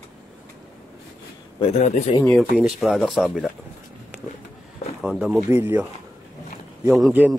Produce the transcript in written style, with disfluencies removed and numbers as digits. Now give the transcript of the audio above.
Pakita natin sa inyo yung finished product sa kabila. Honda Mobilio. Yung Gen